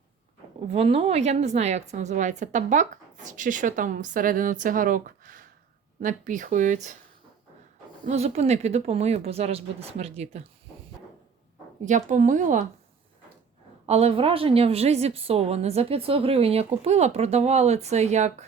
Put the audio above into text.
Воно, я не знаю, як це називається, табак чи що там всередину цигарок напіхують. Ну, зупини, піду помию, бо зараз буде смердіти. Я помила, але враження вже зіпсоване. За 500 гривень я купила, продавали це як.